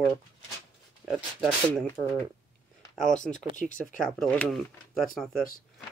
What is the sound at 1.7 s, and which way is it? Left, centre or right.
Speech, centre.